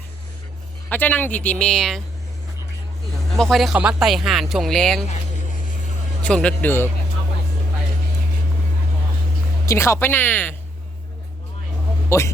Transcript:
เอาเจ้านั่งดีติแม่ บ่ค่อยได้เข้ามาไต่ห่านช่วงแลง ช่วงเดิกๆ กินข้าวไปนา โอ้ย